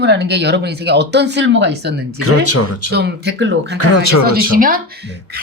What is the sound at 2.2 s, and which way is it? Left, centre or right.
Speech, left.